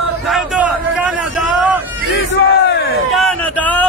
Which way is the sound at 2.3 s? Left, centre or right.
Left.